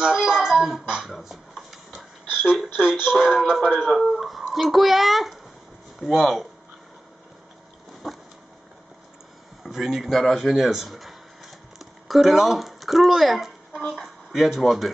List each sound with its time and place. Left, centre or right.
0.0 s speech: centre
0.8 s music: centre
1.1 s a sound: centre
2.2 s a sound: centre
2.5 s a child's voice: centre
8.0 s speech: centre
9.6 s speech: centre